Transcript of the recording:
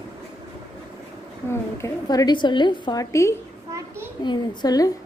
Okay, மறுபடியும் சொல்லு. 40. 40. சொல்லு.